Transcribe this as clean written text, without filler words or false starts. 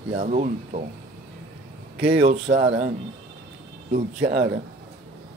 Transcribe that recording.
Y adultos que osaran luchar.